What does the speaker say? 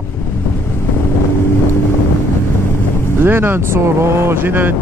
جينا عند سولو، جينا عند.